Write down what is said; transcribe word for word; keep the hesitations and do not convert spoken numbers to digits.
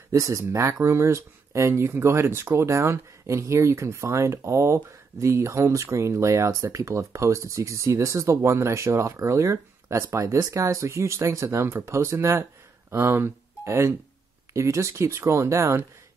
This is MacRumors, and you can go ahead and scroll down, and here you can find all the home screen layouts that people have posted. So you can see this is the one that I showed off earlier. That's by this guy, so huge thanks to them for posting that. Um, and if you just keep scrolling down,